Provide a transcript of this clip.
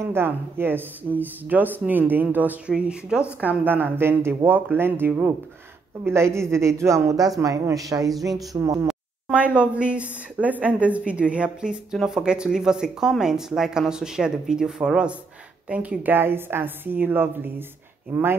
Down. Yes, he's just new in the industry. He should just calm down and learn the work, learn the rope. Don't be like this that they do, and that's my own sha. He's doing too much. My lovelies, let's end this video here. Please do not forget to leave us a comment, like, and also share the video for us. Thank you guys, and see you lovelies in my